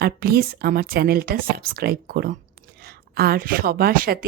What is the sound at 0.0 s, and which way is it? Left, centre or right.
A woman's voice, right.